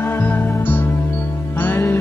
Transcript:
Al